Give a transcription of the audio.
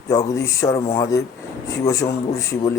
জগদীশ্বর মহাদেব শিবশম্ভুর শিবলিঙ্গ।